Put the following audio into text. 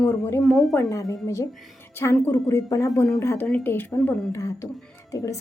मुरमुरे मऊ पडणार नाहीत, म्हणजे छान कुरकुरीतपणा बनून राहतो आणि टेस्ट पण बनून राहतो. तिकडे.